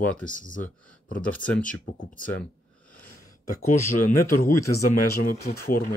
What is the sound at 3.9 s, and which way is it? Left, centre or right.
Speech, left.